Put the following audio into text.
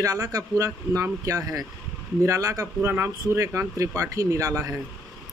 निराला का पूरा नाम क्या है? निराला का पूरा नाम सूर्यकांत त्रिपाठी निराला है।